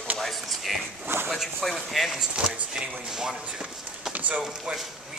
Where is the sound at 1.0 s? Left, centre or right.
Right.